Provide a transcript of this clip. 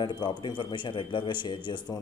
ఇలాంటి property information రెగ్యులర్గా share చేస్తూ.